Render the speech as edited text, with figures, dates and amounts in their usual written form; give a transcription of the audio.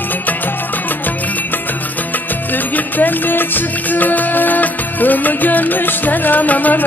Ürgüp'ten de çıktığımı görmüşler anam anam.